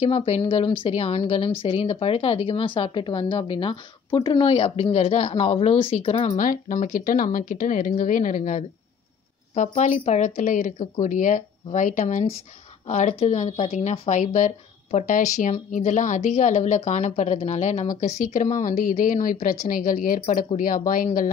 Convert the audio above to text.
முக்கியமாக பெண்களும் சரி ஆண்களும் சரி இந்த பழத்தை அதிகமாக சாப்பிட்டுட்டு வந்தோம் அப்படின்னா புற்றுநோய் அப்படிங்கிறத அவ்வளோ சீக்கிரம் நம்மக்கிட்ட நெருங்கவே நெருங்காது. பப்பாளி பழத்தில் இருக்கக்கூடிய வைட்டமின்ஸ், அடுத்தது வந்து பார்த்திங்கன்னா ஃபைபர், பொட்டாசியம் இதெல்லாம் அதிக அளவில் காணப்படுறதுனால நமக்கு சீக்கிரமாக வந்து இதய நோய் பிரச்சனைகள் ஏற்படக்கூடிய அபாயங்கள்லாம்.